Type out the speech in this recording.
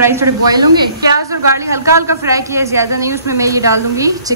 Rice थोड़े boil होंगे। प्याज और गार्लिक हल्का हल्का फ्राई किया है, ज़्यादा नहीं। उसमें मैं ये डाल दूंगी।